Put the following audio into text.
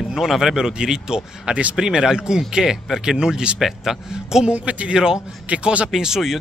Non avrebbero diritto ad esprimere alcunché perché non gli spetta, comunque ti dirò che cosa penso io.